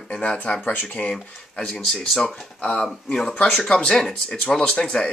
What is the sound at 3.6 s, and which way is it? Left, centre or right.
Speech, left.